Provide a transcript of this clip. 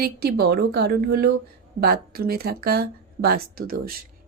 একটি বড় কারণ হলো বাথরুমে থাকা বাস্তুদোষ।